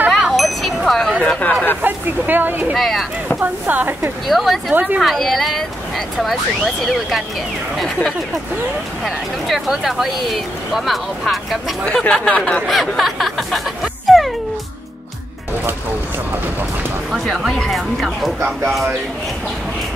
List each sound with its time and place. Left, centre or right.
0.3 s wind chime: centre
1.2 s a sound: centre
1.8 s speech: right
2.7 s speech: centre
3.3 s speech: right
4.3 s speech: centre
11.8 s speech: centre
12.6 s speech: centre
14.0 s music: centre
17.1 s speech: centre
17.6 s speech: centre